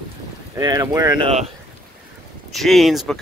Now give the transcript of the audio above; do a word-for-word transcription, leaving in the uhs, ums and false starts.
And I'm wearing uh, jeans because